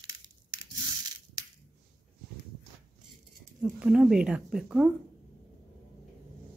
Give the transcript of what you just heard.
ಪುನಃ ಬೀಡ್ ಹಾಕಬೇಕು.